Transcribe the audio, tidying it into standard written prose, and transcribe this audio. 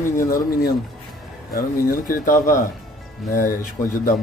Era um menino. Era um menino que ele tava, né, escondido da